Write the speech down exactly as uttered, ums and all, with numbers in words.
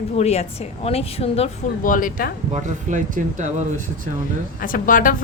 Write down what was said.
ভরি আছে, অনেক সুন্দর ফুল বল এটা। বাটারফ্লাই চেনটা আবার এসেছে আমাদের। আচ্ছা, বাটারফ্লাই।